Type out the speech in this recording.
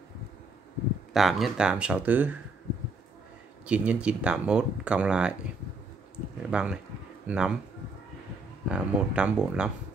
8 nhân 8 64, 9 nhân 9 81, cộng lại bằng này 5 145.